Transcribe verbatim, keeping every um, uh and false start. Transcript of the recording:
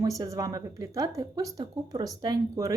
З вами виплітати ось таку простеньку.